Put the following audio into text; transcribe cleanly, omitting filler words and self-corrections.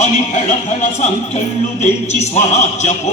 అని ఫెళఫెళ సంకెళ్ళు తెంచి స్వరాజ్య.